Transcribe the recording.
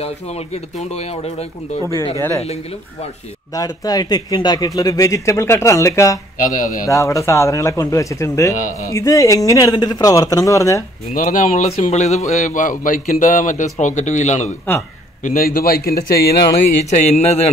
ആവശ്യം നമ്മൾക്ക് എടുത്തുകൊണ്ട് പോയി അവിടെ ഇവിടെ കൊണ്ടുപോയി ഉപയോഗിക്കാം അല്ലേ? ഇല്ലെങ്കിലും വാഷ് ചെയ്യാം. ഇത് അടുത്തായിട്ട് ഇക്ക ഉണ്ടാക്കിയിട്ടുള്ള ഒരു വെജിറ്റബിൾ കട്ടർ ആണല്ലേ ഇക്ക? അതെ അതെ. ഇതാ അവിടെ സാധനങ്ങളൊക്കെ കൊണ്ടുവച്ചിട്ടുണ്ട്. ഇത് എങ്ങനെയാണ് ഇതിന്റെ ഒരു പ്രവർത്തനം എന്ന് പറഞ്ഞാൽ? എന്ന് പറഞ്ഞാൽ നമ്മളെ സിമ്പിൾ, ഇത് ബൈക്കിന്റെ മറ്റേ സ്പ്രോക്കറ്റ് വീലാണിത്. പിന്നെ ഇത് ബൈക്കിന്റെ ചെയിനാണ്. ഈ ചെയിനെ ഇത്.